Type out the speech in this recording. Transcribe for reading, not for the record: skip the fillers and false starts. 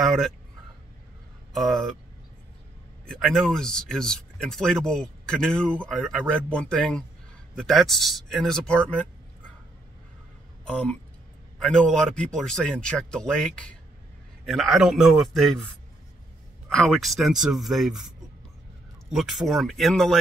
It. I know his inflatable canoe. I read one thing that's in his apartment. I know a lot of people are saying check the lake, and I don't know if how extensive they've looked for him in the lake.